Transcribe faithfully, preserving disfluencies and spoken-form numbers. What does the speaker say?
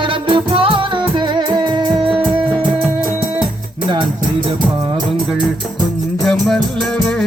நடந்து போனதே. நான் செய்த பாவங்கள் கொஞ்சமல்லவே.